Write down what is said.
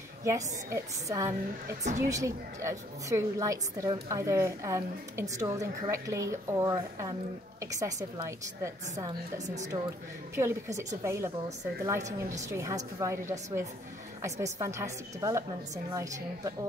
Yes, it's usually through lights that are either installed incorrectly or excessive light that's installed purely because it's available. So the lighting industry has provided us with, I suppose, fantastic developments in lighting, but